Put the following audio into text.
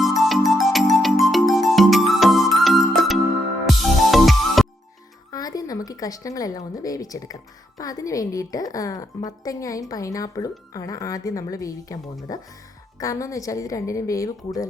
ആദ്യം നമുക്ക് ഈ കഷ്ണങ്ങളെല്ലാം ഒന്ന് വേവിച്ചെടുക്കാം. അപ്പോൾ അതിന് വേണ്ടിയിട്ട് മത്തങ്ങയും പൈനാപ്പിളും ആണ് ആദ്യം നമ്മൾ വേവിക്കാൻ പോകുന്നത്. കാരണം എന്ന് വെച്ചാൽ ഇത് രണ്ടിനും വേവ് കൂടുതൽ.